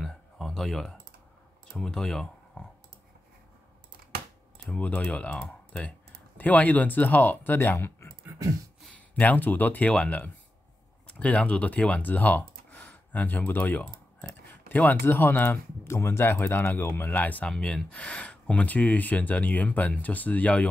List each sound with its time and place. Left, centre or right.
0.0 s a sound: centre
1.7 s speech: centre
4.6 s speech: centre
8.9 s speech: centre
17.5 s speech: centre